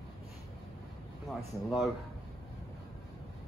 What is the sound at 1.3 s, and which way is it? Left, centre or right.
Speech, centre.